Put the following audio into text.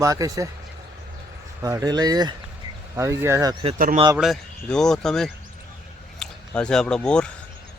બાકી છે, કાઢી લઈએ. આવી ગયા છે ખેતરમાં આપણે. જુઓ તમે, આ છે આપણો બોર.